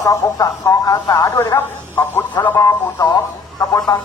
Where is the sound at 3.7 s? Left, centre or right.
Left.